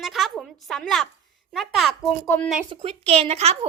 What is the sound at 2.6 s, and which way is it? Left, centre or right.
A woman's voice, right.